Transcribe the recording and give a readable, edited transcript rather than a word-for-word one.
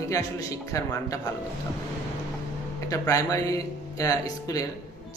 থেকে আসলে শিক্ষার মানটা ভালো করতে হবে। একটা প্রাইমারি স্কুলের।